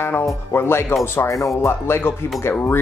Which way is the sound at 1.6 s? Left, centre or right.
Left.